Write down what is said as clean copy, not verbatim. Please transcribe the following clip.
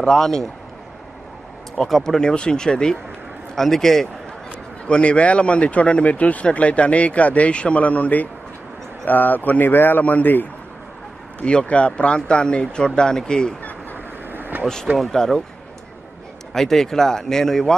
రాణి ఒకప్పుడు నివసించేది. అందుకే కొన్ని వేల మంది చూడండి, మీరు చూసినట్లయితే అనేక దేశముల నుండి కొన్ని వేల మంది ఈ యొక్క ప్రాంతాన్ని చూడడానికి వస్తూ ఉంటారు. అయితే ఇక్కడ నేను ఇవాళ